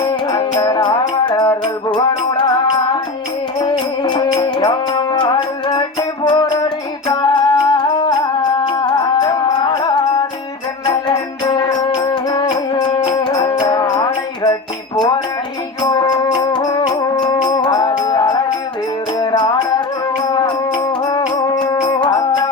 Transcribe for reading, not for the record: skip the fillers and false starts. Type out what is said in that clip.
அந்த நாவலர்கள் புகழுடான் கட்டி போரடித்தான். ஆளாது சென்னல் என்று அந்த ஆணை கட்டி போரடிக்கும். அது அழகு திரு நாடருவா. அந்த.